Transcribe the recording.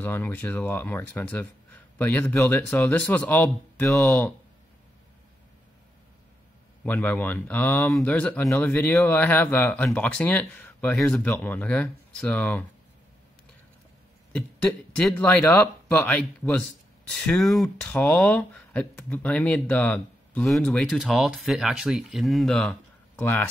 Amazon, which is a lot more expensive. But you have to build it. So this was all built one by one. There's another video I have unboxing it, but here's a built one, okay? So it did light up, but I was too tall. I made the balloons way too tall to fit actually in the glass.